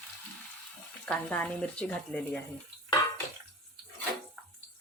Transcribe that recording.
कांदा आणि मिरची घातलेली आहे.